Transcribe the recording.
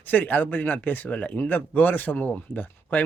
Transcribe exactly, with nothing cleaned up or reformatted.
சரி, அதை பற்றி நான் பேசவில்லை. இந்த கோர சம்பவம் இந்த கோயம்.